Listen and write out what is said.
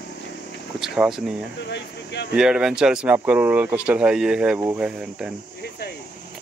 कुछ खास नहीं है। ये एडवेंचर, इसमें आपका रोलर कोस्टर है, ये है, वो है, एंड टेन।